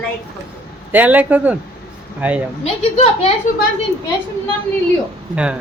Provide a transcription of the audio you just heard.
ત્યાં લખ્યું હતું ને? હા, એમ. મેં કીધું ભેંસું બાંધીને ભેંસું નામ નહીં લ્યો. હા.